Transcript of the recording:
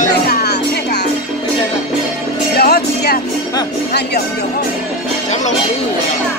那个，2号时间，还2号。降龙十五。